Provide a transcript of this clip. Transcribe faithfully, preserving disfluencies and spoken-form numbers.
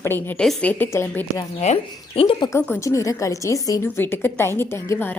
அப்படின்னுட்டு சேட்டு கிளம்பிடுறாங்க. இந்த பக்கம் கொஞ்ச நேரம் கழிச்சு சீனு வீட்டுக்கு தயங்கி தயங்கி வரான்.